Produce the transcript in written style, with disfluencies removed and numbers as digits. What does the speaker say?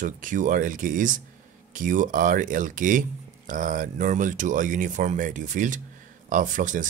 So QRLK is QRLK normal to a uniform magnetic field of flux density.